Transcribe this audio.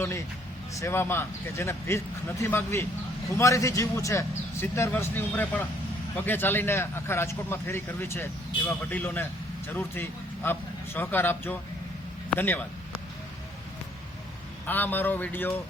ની સેવામાં કે જેને ભીખ નથી માગવી, ખુમારીથી જીવવું છે, 70 વર્ષની ઉંમરે પણ પગે ચાલીને આખા રાજકોટમાં ફેરી કરવી છે, એવા વડીલોને જરૂરથી આપ સહકાર આપજો. ધન્યવાદ. આ મારો વિડીયો.